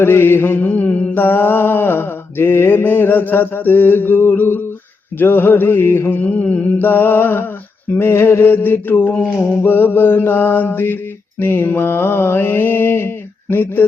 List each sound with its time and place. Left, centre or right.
0.0 s mantra: left